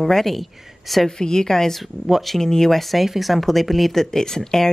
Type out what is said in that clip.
Already. So for you guys watching in the USA, for example, they believe that it's an